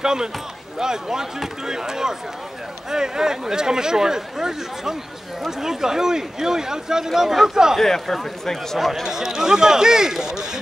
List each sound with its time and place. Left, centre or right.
0.0 s speech: centre
7.8 s speech: centre
8.7 s speech: centre